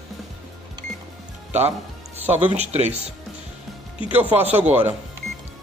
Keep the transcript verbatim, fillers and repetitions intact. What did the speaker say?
Tá? Salvei vinte e três. O que que eu faço agora?